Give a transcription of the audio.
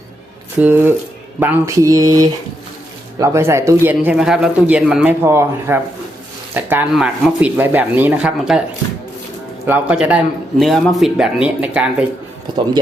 คือบางที เราไปใส่ตู้เย็นใช่ไหมครับ แล้วตู้เย็นมันไม่พอครับ แต่การหมักมะฟิดไว้แบบนี้นะครับ เราก็จะได้เนื้อมะฟิดแบบนี้ในการไปผสม